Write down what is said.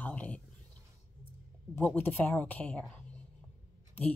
It. What would the Pharaoh care?